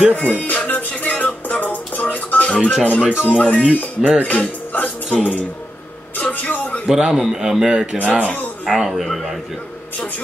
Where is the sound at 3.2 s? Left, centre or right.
Left.